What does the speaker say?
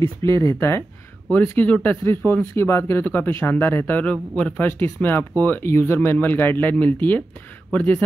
Display रहता है। और इसकी जो टच रिस्पॉन्स की बात करें तो काफ़ी शानदार रहता है। और फर्स्ट इसमें आपको user manual guideline मिलती है। और जैसे।